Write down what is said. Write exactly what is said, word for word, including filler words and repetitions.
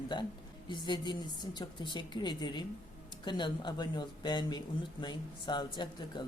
İzlediğiniz için çok teşekkür ederim. Kanalıma abone olup beğenmeyi unutmayın. Sağlıcakla kalın.